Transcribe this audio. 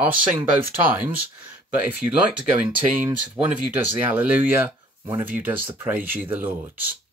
I'll sing both times, but if you'd like to go in teams, if one of you does the Alleluia, one of you does the Praise Ye the Lords.